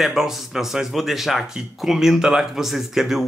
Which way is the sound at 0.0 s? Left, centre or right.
Centre.